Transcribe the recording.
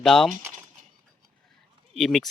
ఈ మిక్సీ.